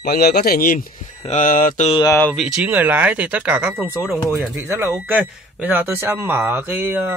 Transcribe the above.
Mọi người có thể nhìn từ vị trí người lái thì tất cả các thông số đồng hồ hiển thị rất là ok. Bây giờ tôi sẽ mở cái.